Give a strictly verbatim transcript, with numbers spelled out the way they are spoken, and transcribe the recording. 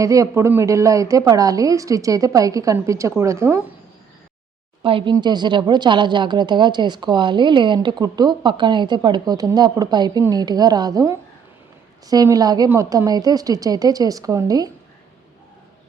ఇది ఎప్పుడు మిడిల్లో అయితే పడాలి, స్టిచ్ అయితే పైకి కనిపించకూడదు. పైపింగ్ చేసేటప్పుడు చాలా జాగ్రత్తగా చేసుకోవాలి, లేదంటే కుట్టు పక్కన అయితే పడిపోతుంది, అప్పుడు పైపింగ్ నీట్గా రాదు. సేమ్ ఇలాగే మొత్తం అయితే స్టిచ్ అయితే చేసుకోండి.